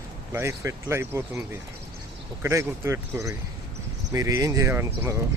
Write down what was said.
Life ఎట్లా అయిపోతుంది. ఒక్కటే గుర్తుపెట్టుకోరు, మీరు ఏం చేయాలనుకున్నారో.